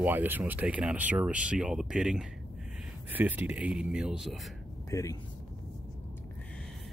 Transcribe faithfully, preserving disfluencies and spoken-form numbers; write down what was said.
Why this one was taken out of service. See all the pitting? fifty to eighty mils of pitting.